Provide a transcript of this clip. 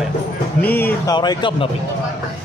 Ni taurai kapna pi.